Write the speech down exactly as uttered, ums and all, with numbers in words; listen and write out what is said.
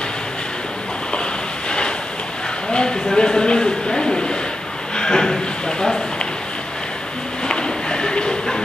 Ah, que sabía salir del tren, güey. Escapaste.